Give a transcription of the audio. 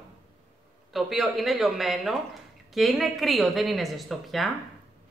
Το οποίο είναι λιωμένο και είναι κρύο, δεν είναι ζεστό πια.